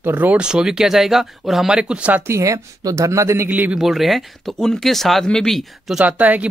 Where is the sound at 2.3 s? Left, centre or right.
Right.